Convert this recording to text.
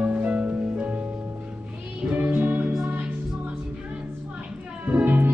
People don't like smarty pants white girl.